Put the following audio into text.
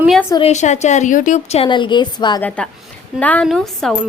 ಸೌಮ್ಯ ಸುರೇಶಾಚಾರ್ YouTube ಚಾನಲ್ಗೆ ಸ್ವಾಗತ. ನಾನು ಸೌಮ್ಯ.